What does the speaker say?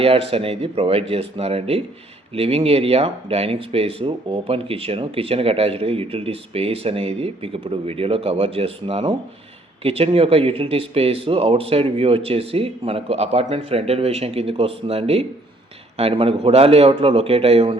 Yards అనేది provide చేస్తున్నారండి. Living area, dining space, open kitchen, కిచెన్కి అటాచ్డ్గా యూటిలిటీ స్పేస్ అనేది మీకు ఇప్పుడు వీడియోలో కవర్ చేస్తున్నాను. కిచెన్ యొక్క utility space out side view వచ్చేసి మనకు apartment front elevation కిందకి వస్తుందండి. అండ్ మనకు హుడా లేఅవుట్లో లొకేట్ అయి.